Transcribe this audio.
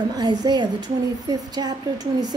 From Isaiah, the 25th chapter, 26th.